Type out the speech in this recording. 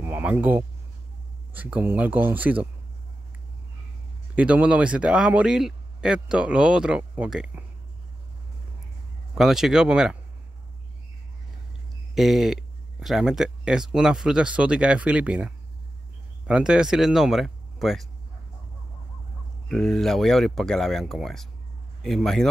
Como a mango, así como un algodoncito. Y todo el mundo me dice, te vas a morir, esto, lo otro, ok. Cuando chequeo, pues mira, realmente es una fruta exótica de Filipinas. Pero antes de decir el nombre, pues la voy a abrir para que la vean cómo es. Imagino.